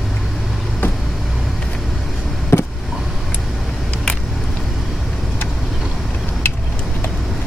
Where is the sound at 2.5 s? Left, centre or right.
Left.